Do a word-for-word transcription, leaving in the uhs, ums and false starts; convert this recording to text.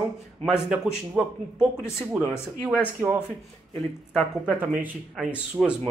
Mas ainda continua com um pouco de segurança. E o E S C off, ele está completamente em suas mãos.